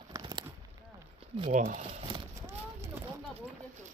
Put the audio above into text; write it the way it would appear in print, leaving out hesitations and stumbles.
와. 저기는 뭔가 모르겠어.